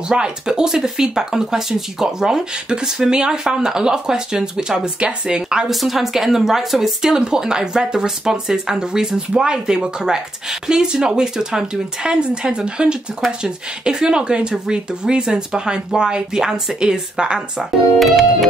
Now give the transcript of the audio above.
Right, but also the feedback on the questions you got wrong, because for me, I found that a lot of questions which I was guessing, I was sometimes getting them right, so it's still important that I read the responses and the reasons why they were correct. Please do not waste your time doing tens and tens and hundreds of questions if you're not going to read the reasons behind why the answer is that answer.